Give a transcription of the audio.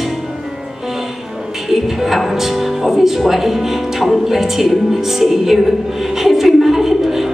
Keep out of his way, don't let him see you. Every man.